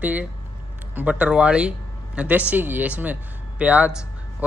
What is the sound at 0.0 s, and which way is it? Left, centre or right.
Speech, centre.